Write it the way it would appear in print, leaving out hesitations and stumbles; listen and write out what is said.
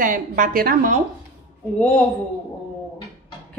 Bater na mão, o ovo, o